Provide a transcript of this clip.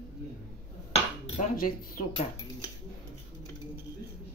درجة السكر.